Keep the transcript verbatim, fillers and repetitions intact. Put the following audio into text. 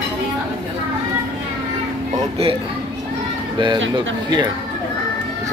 Okay. Then look here.